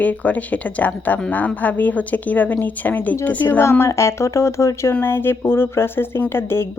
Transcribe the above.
বের করে সেটা জানতাম না। ভাবি হচ্ছে কিভাবে নিচ্ছে আমি দেখতেছিলাম। আমার এতটাও ধৈর্য নাই যে পুরো প্রসেসিংটা দেখব।